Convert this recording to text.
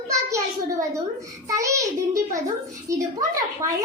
துப்பாக்கியால் சுடுவதும் தலையை துண்டிப்பதும் இது போன்ற பல.